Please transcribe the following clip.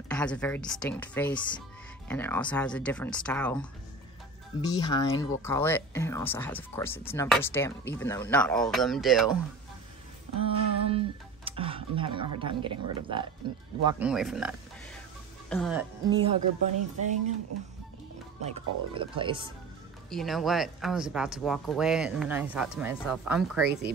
It has a very distinct face, and it also has a different style behind, we'll call it. And it also has, of course, its number stamp, even though not all of them do. I'm having a hard time getting rid of that, walking away from that knee hugger bunny thing, like all over the place. You know what? I was about to walk away, and then I thought to myself, I'm crazy.